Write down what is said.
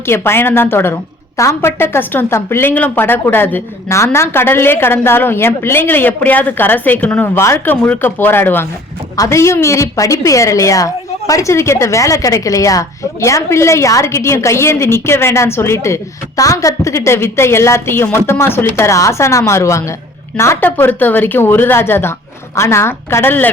பயணம் தான் தொடரும். தாம் பட்ட கஷ்டம் தம் பிள்ளைங்களும் படக்கூடாது, நான் தான் கடல்லே கடந்தாலும் என் பிள்ளைங்களை எப்படியாவது கரை சேர்க்கணும்னு வாழ்க்கை முழுக்க போராடுவாங்க. அதையும் மீறி படிப்பு ஏறலையா, படிச்சதுக்கேத்த வேலை கிடைக்கலையா, என் பிள்ளை யாருக்கிட்டையும் கையேந்தி நிக்க வேண்டாம்னு சொல்லிட்டு தான் கத்துக்கிட்ட வித்தை எல்லாத்தையும் மொத்தமா சொல்லித்தர ஆசானா மாறுவாங்க. நாட்டை பொறுத்த வரைக்கும் ஒரு ராஜா தான். ஆனா கடல்ல.